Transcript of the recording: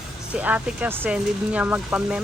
Si ate kasi hindi niya magpa.